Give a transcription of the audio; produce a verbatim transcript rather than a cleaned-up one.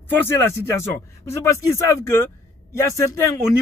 Forcer la situation. C'est parce qu'ils savent que il y a certains au niveau.